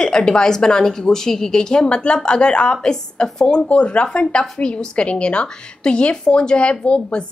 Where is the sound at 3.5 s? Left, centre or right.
Left.